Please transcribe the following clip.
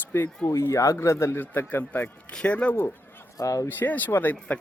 ಬೇಕು ಈ ಆಗ್ರಾದಲ್ಲಿರ್ತಕ್ಕಂಥ ಕೆಲವು ವಿಶೇಷವಾದ.